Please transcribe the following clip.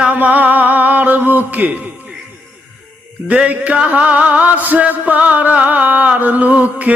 আমার বুকে, দেখা হাসে পাড়ার লোকে।